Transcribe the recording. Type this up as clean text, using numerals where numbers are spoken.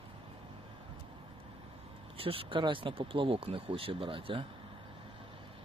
Чо ж карась на поплавок не хоче брати, а?